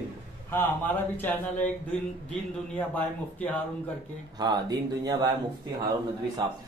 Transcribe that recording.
हाँ, हमारा भी चैनल है एक दीन दुनिया बाय मुफ्ती हारून करके। हाँ, दीन दुनिया बाय मुफ्ती हारून नदवी साहब।